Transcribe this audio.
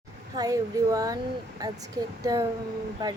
Hi everyone, আজকে একটা বাড়ি।